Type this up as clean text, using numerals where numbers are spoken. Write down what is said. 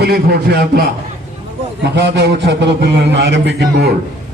ഘോഷയാത്ര മഹാദേവ ക്ഷേത്രത്തിൽ നിന്ന് ആരംഭിക്കുമ്പോൾ.